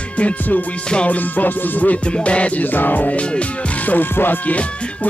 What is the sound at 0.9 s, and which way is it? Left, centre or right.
Music, left.